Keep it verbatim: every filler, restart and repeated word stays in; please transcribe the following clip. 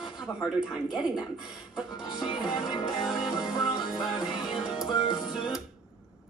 Have a harder time getting them. But She had me down in the front by the end of verse two.